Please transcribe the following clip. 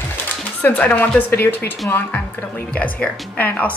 Since I don't want this video to be too long, I'm gonna leave you guys here and I'll